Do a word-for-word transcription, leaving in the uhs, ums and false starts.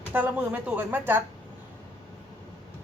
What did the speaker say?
แต่ละมื้อแม่ตู่กันมาจัด